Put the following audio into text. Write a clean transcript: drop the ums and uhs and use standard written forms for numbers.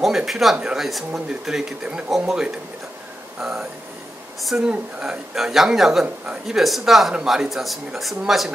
몸에 필요한 여러 가지 성분들이 들어있기 때문에 꼭 먹어야 됩니다. 쓴 양약은 입에 쓰다 하는 말이 있지 않습니까? 쓴맛이.